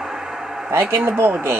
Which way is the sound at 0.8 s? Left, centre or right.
Right.